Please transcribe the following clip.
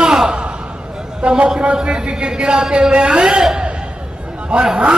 तो मुख्यमंत्री जी गिड़गिड़ाते हुए आए और हाँ।